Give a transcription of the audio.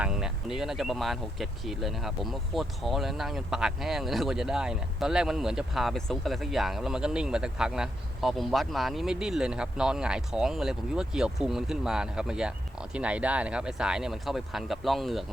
งเนี่ยวันนี้ก็น่าจะประมาณ 6-7 ขีดเลยนะครับผมก็โคตรท้อเลยนั่งจนปากแห้งเลยนะกว่าจะได้เนี่ยตอนแรกมันเหมือนจะพาไปซุกอะไรสักอย่างครับแล้วมันก็นิ่งไปสักพักนะพอผมวัดมานี่ไม่ดิ้นเลยนะครับนอนหงายท้องมาเลยผมคิดว่าเกี่ยวพุงมันขึ้นมานะครับเมื่อกี้อ๋อที่ไหนได้นะครับไอ้สายเนี่ยมันเข้าไปพันกับร่องเหงือก